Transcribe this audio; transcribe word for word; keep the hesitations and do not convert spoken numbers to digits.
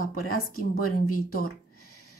Apărea schimbări în viitor.